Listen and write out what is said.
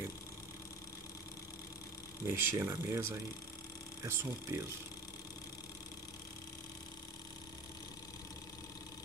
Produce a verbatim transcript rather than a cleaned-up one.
Mexer na mesa e é só um peso.